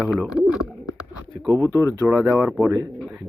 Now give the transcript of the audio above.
হলো যে কবুতর জোড়া দেওয়ার পরে।